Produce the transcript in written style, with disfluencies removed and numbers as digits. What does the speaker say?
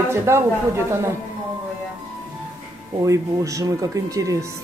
Да, выходит она. Ой, боже мой, как интересно.